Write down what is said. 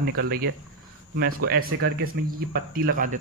निकल रही है। तो मैं इसको ऐसे करके इसमें ये पत्ती लगा देता।